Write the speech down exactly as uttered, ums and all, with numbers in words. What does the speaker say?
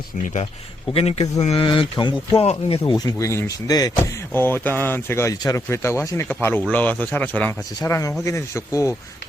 습니다. 고객님께서는 경북 포항에서 오신 고객님이신데 어, 일단 제가 이 차를 구했다고 하시니까 바로 올라와서 차량 저랑 같이 차량을 확인해 주셨고.